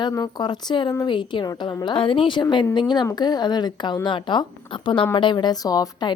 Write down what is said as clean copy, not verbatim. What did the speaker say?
ഒന്ന് കുറച്ച് നേരം ഒന്ന് വെയിറ്റ് ചെയ്യണം കേട്ടോ നമ്മൾ. അതിനുശേഷം വെന്തെങ്കിൽ നമുക്ക് അത് എടുക്കാവുന്ന കേട്ടോ. അപ്പോൾ നമ്മുടെ ഇവിടെ സോഫ്റ്റ്.